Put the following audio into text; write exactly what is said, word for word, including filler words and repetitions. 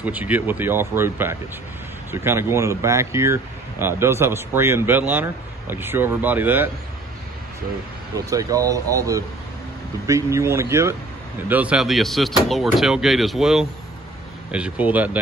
What you get with the off-road package. So kind of going to the back here, uh, it does have a spray-in bed liner. I can show everybody that. So it'll take all, all the, the beating you want to give it. It does have the assisted lower tailgate as well as you pull that down.